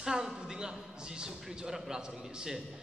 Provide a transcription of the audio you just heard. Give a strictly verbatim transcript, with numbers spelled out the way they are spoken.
Changtu dingah Jesuh Khrih cu a rak ra cangmi a si.